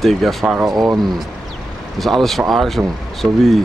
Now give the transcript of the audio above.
Digga Pharaonen. Das ist alles Verarschung, so wie.